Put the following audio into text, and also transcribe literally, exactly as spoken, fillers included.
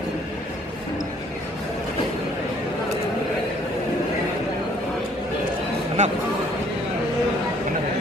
అన్నా.